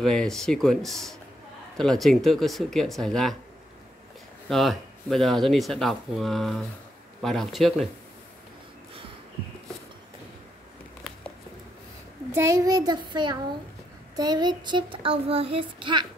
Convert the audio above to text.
Về sequence, tức là trình tự các sự kiện xảy ra. Rồi, bây giờ Johnny sẽ đọc bài đọc trước này. David fell. David tripped over his cat.